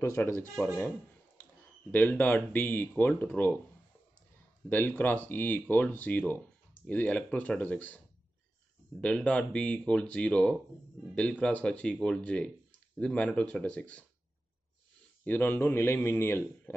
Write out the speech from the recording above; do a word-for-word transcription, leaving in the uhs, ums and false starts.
Electrostatics பாருங்கள். Del dot D equal rho, del cross E equal zero. இது electrostatics. Del dot B equal zero, del cross H equal J. இது magnetostatics. இது ரெண்டும் நிலை மின்னியல்.